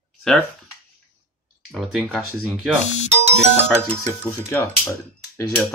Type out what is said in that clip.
Certo? Ela tem um encaixezinho aqui, ó. Tem essa parte aqui que você puxa aqui, ó, pra ejetar.